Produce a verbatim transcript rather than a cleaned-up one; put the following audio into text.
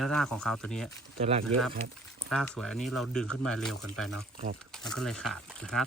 รากของเขาตัวนี้ จะรากเยอะครับ รากสวยอันนี้เราดึงขึ้นมาเร็วเกินไปเนาะ ครับ มันก็เลยขาดนะครับ